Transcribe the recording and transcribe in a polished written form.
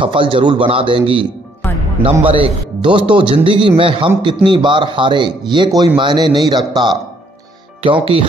सफल जरूर बना देंगी। नंबर 1, दोस्तों जिंदगी में हम कितनी बार हारे ये कोई मायने नहीं रखता, क्योंकि।